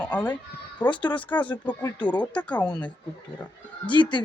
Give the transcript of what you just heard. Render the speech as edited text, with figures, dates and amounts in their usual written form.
Але просто розказую про культуру. От така у них культура. Діти.